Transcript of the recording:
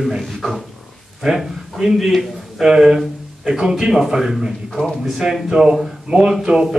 Medico. Quindi e continuo a fare il medico, mi sento molto.